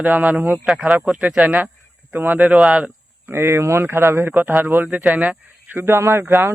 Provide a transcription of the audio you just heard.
আমার মুখটা খারাপ করতে চাই না, তোমাদেরও আর এই মন খারাপের কথা আর বলতে চাই না। শুধু আমার গ্রাউন্ড।